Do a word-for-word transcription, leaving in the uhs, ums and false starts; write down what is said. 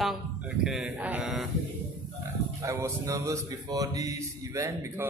Okay. Uh, I was nervous before this event because.